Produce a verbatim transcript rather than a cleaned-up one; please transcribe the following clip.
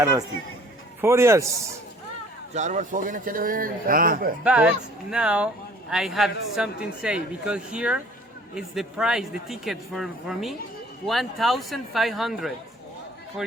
વર્ષથી. Four years. ચાર વર્ષ हो गए ना चले हुए। हाँ। But now I have something to say because here is the price, the ticket for, for me, one thousand five hundred. For